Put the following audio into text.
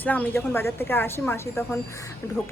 আমি যখন বাজার থেকে আসি মাসি তখন ঢোকে।